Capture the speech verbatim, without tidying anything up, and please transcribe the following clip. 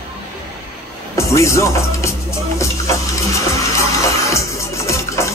Result.